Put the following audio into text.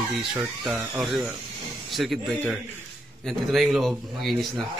The short or circuit breaker. And ito na yung loob, makinis na.